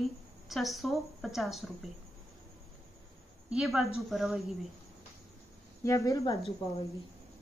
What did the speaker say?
650 रुपये। ये बाजू पर आवेगी बे, या बेल बाजू पर आवेगी।